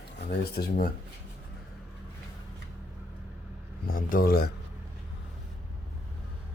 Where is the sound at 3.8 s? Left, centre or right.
Left.